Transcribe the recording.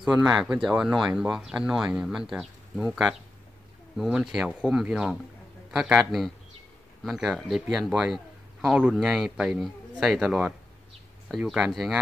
ส่วนมากเพิ่นจะเอาอันน้อยแม่นบ่ อันน้อยเนี่ยมันจะหนูกัด หนูมันแข้วคมพี่น้อง ถ้ากัดนี่ มันก็ได้เปลี่ยนบ่อย เฮาเอารุ่นใหญ่ไปนี่ใช้ตลอดอายุการใช้งาน